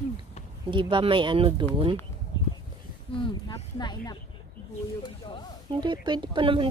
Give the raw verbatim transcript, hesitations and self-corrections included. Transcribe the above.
Di ba may ano doon? Hmm, enough na, enough. Buyog na. Hindi, pwede pa naman.